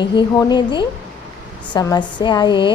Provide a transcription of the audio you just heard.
नहीं होने दें। समस्याएं।